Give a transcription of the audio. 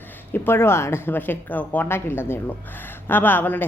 ഇപ്പോഴും ആണ്, പക്ഷേ കോണ്ടാക്റ്റ് ഇല്ലെന്നേ ഉള്ളൂ. അപ്പോൾ അവളുടെ.